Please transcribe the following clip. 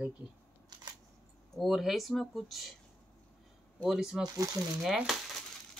की। और है इसमें कुछ? और इसमें कुछ नहीं है।